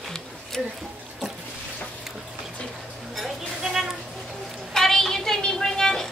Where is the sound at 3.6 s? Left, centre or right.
Centre.